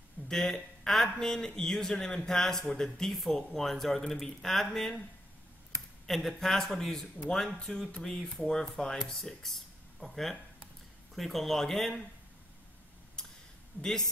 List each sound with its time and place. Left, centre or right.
0.3 s speech: centre
6.0 s speech: centre
13.2 s a sound: centre